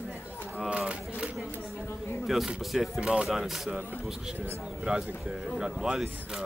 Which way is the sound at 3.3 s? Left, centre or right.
Centre.